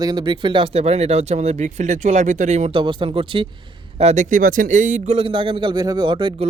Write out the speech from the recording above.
কিন্তু ব্রিকফিল্ডে আসতে পারেন। এটা হচ্ছে আমাদের ব্রিকফিল্ডের চুলার ভিতরে এই মুহূর্তে অবস্থান করছি। দেখতেই পাচ্ছেন এই ইটগুলো কিন্তু আগামীকাল বের হবে, অটো ইটগুলো।